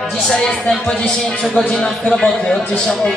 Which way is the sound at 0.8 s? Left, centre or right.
Centre.